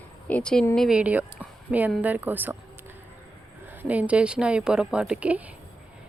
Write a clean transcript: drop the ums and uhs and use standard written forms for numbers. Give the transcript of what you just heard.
ఈ చిన్ని వీడియో మీ అందరి కోసం. నేను చేసిన ఈ పొరపాటుకి.